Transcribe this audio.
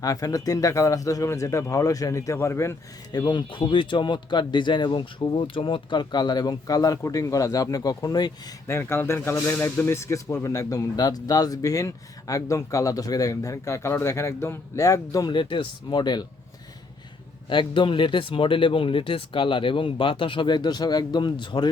আর ফ্যানটা তিনটা কালার আছে দর্শক, আপনি যেটা ভালো লাগে সেটা নিতে পারবেন। এবং খুবই চমৎকার ডিজাইন এবং খুবই চমৎকার কালার এবং কালার কোটিং করা, যা আপনি কখনোই দেখেন কালার দেখেন, কালার দেখেন, একদম স্কেচ পড়বেন না, একদম ডাস্টবিহীন একদম কালার। দর্শক দেখেন, দেখেন কালার দেখেন, একদম একদম লেটেস্ট মডেল, একদম লেটেস্ট মডেল এবং লেটেস্ট কালার এবং বাতাস হবে একদম সব একদম ঝড়ের।